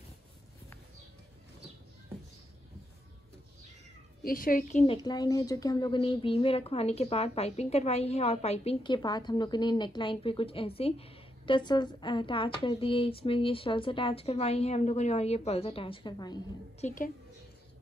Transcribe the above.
ये शर्ट की नेकलाइन है जो कि हम लोगों ने वी में रखवाने के बाद पाइपिंग करवाई है और पाइपिंग के बाद हम लोगों ने नेकलाइन पे कुछ ऐसे टसल्स अटैच कर दिए। इसमें ये शल्स अटैच करवाई हैं हम लोगों ने और ये पर्ल्स अटैच करवाई हैं, ठीक है।